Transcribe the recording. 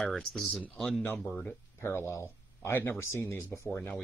Pirates. This is an unnumbered parallel. I had never seen these before, and now we